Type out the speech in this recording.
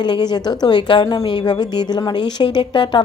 লেগে যেত, তো এই কারণে আমি এইভাবে দিয়ে দিলাম। আর এই সাইডে একটা।